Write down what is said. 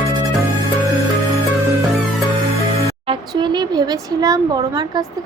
Actually ভেবেছিলাম বড়মার কাছ থেকে।